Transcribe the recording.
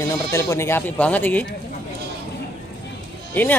Nomor telepon ini apik banget iki. Ini.